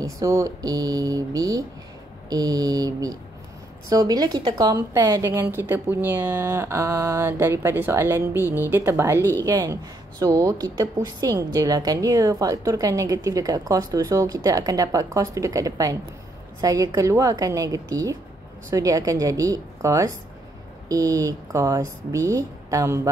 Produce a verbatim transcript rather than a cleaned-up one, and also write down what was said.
So A B A B. So bila kita compare dengan kita punya uh, daripada soalan B ni, dia terbalik kan. So kita pusing je lah kan dia, faktorkan negatif dekat cos tu. So kita akan dapat cos tu dekat depan. Saya keluarkan negatif. So dia akan jadi cos A cos B tambah.